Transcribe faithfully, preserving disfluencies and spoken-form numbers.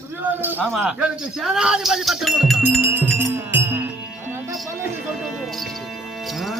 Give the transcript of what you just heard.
ஆமா. எனக்கு சேனாதிபதி பட்டம் கொடுத்தான். அதனால தான் பல்லவி சொல்லிட்டு வந்துடுறோம்.